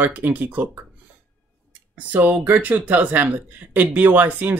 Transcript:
Inky cloak. So Gertrude tells Hamlet, it be why seems.